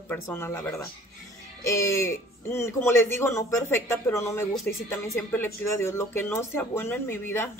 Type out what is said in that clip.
Persona, la verdad. Como les digo, no perfecta, pero no me gusta. Y sí, también siempre le pido a Dios lo que no sea bueno en mi vida.